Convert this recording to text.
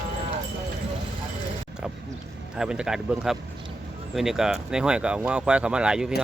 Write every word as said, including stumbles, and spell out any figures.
ครับ ถ่ายบรรยากาศเบิ้งครับ มื้อนี้ก็ในห้อยก็เอางัวเอาควายเข้ามาหลายอยู่พี่น้อง.